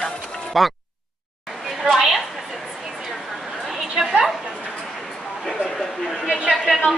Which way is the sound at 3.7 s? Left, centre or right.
Centre.